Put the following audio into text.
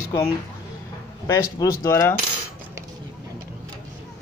इसको हम paste brush द्वारा।